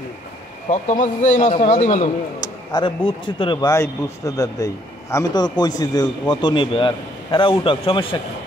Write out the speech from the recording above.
শক্ত মাছ আছে, এই মাছটা খাতি ভালো। আরে বুঝছি তো রে ভাই, বুঝতে দেই। আমি তো কইছি যে কত নেবে, আর এরা উঠাক, সমস্যা কি?